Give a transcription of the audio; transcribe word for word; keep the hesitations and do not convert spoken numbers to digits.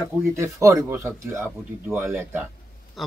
Ακούγεται θόρυβος από, από την τουαλέτα.